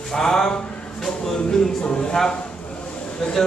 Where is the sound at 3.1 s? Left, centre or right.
Centre.